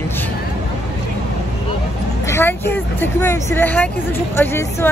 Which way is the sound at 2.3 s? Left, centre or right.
Centre.